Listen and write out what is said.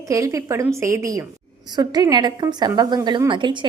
கேள்விப்படும் செய்தியும் சுற்றி நடக்கும் சம்பவங்களும் மகிழ்ச்சி.